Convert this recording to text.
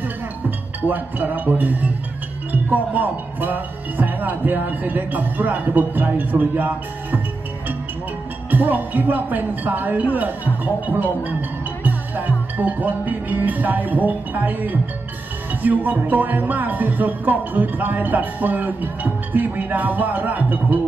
วัชรบดินทร์ ก็มอบพระแสงอาทิตย์สิทธิ์ให้กับราชบุตรชัยสุริยะ พระองค์คิดว่าเป็นสายเลือดของพระองค์ แต่บุคคลที่ดีใจภูมิใจ อยู่กับตัวเองมากที่สุดก็คือชายตัดปืนที่มีนามว่าราชครู